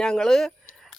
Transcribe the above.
ഞങ്ങൾ.